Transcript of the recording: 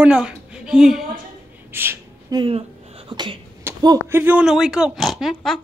No. Shh. No. Okay. Well, if you wanna wake up.